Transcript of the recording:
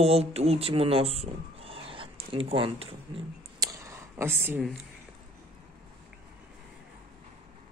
O último nosso encontro, né? Assim.